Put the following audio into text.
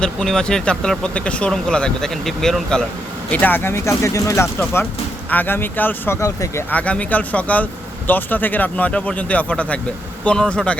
পূর্ণিমা শাড়ির চারতলার প্রত্যেকটা শোরুম খোলা থাকবে। দেখেন deep maroon colour, এটা আগামীকালকের জন্যই লাস্ট অফার। আগামীকাল সকাল থেকে, আগামীকাল সকাল 10টা থেকে রাত 9টা পর্যন্ত এই অফারটা থাকবে, 1500 টাকা।